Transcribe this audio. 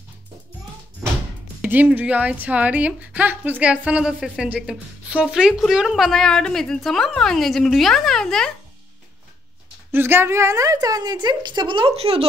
Gideyim Rüya'yı çağırayım. Heh Rüzgar, sana da seslenecektim. Sofrayı kuruyorum, bana yardım edin, tamam mı anneciğim? Rüya nerede? Rüzgar, Rüya nerede anneciğim? Kitabını okuyordu.